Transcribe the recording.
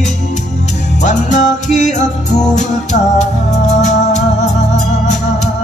Panna hi a kul ta.